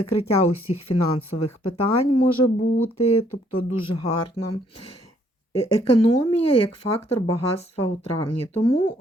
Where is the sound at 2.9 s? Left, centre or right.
Left.